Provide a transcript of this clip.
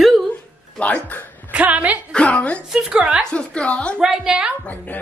Do like, comment, subscribe, right now. Right now.